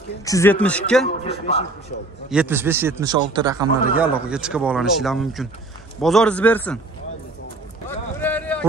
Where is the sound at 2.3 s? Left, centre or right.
Centre.